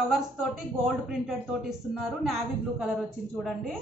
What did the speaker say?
Flowers తోటి gold printed తోటి ఇస్తున్నారు. Navy blue colour వచ్చింది చూడండి.